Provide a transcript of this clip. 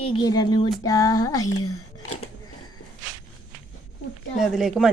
ഇനി അതിലേക്ക്.